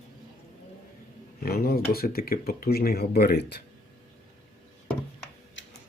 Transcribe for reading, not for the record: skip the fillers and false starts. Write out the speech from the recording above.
І у нас досить таки потужний габарит.